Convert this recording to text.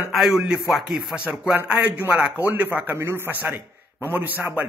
Ayolu le fo a ka i fasari. Kuran aaya jumaa le a ka wolu le fo a ka minnu fasari? Mamadu Sabally.